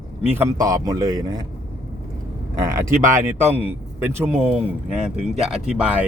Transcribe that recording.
มีคำตอบหมดเลยนะฮะ อธิบายนี่ต้องเป็นชั่วโมงนะถึงจะอธิบาย